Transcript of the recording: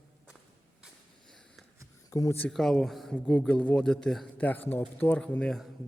Кому цікаво, в Google вводити Техноопторг, вони